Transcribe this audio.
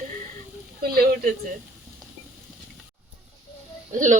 ফুলে উঠেছে।